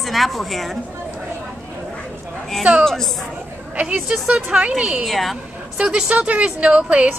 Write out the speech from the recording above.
An applehead. And he's just so tiny. Yeah. So the shelter is no place